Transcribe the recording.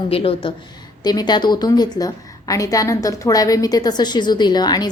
गेलं होतं, ते मी त्यात ओतून घेतलं आणि त्यानंतर थोडा वेळ मी ते तसं शिजू दिलं आणि.